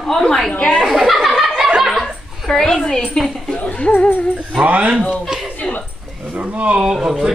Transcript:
Oh my God. Crazy. Brian? I don't know.